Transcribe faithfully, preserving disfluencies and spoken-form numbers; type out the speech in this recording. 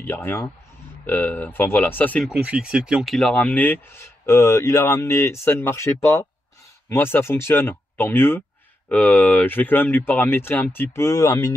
Il n'y a rien. Euh, enfin voilà, ça c'est une config, c'est le client qui l'a ramené. Euh, il a ramené, ça ne marchait pas. Moi ça fonctionne, tant mieux. Euh, je vais quand même lui paramétrer un petit peu, un mini.